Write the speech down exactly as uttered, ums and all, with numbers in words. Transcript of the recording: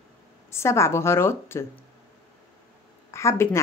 سبع بهارات، حبة.